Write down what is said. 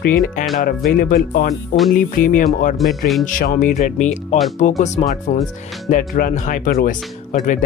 Screen and are available on only premium or mid-range Xiaomi, Redmi or Poco smartphones that run HyperOS. But with